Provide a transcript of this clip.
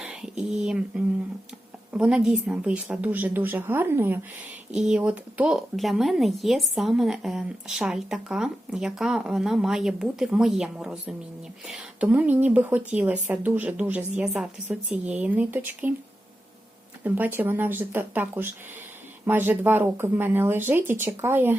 І вона дійсно вийшла дуже-дуже гарною. І от то для мене є саме шаль така, яка вона має бути в моєму розумінні. Тому мені би хотілося дуже-дуже зв'язати з оцієї ниточки. Тим паче вона вже також майже 2 роки в мене лежить і чекає.